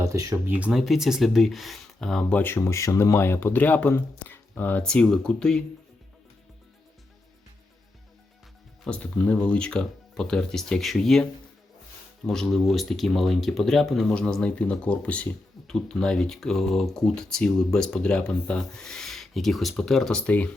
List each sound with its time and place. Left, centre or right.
0.0 s speech: right
0.4 s speech: right
0.7 s speech: centre
2.3 s speech: left
2.6 s speech: left
4.8 s speech: centre
8.8 s speech: centre
20.2 s speech: left